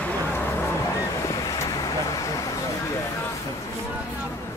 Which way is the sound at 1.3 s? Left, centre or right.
Left.